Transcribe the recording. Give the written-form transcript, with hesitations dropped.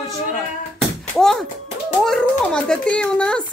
О, ой, Рома, да ты у нас.